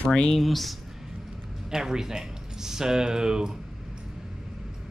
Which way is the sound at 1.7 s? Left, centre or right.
Centre.